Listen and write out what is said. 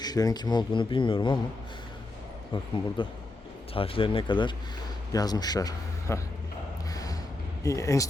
Kişilerin kim olduğunu bilmiyorum ama bakın, burada tarihlerine kadar yazmışlar. Hah.